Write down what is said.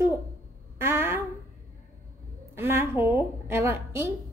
Amarrou, ela.